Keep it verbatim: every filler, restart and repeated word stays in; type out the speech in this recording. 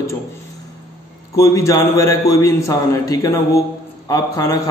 बच्चों, कोई भी जानवर है, कोई भी इंसान है, ठीक है ना, वो आप खाना खा।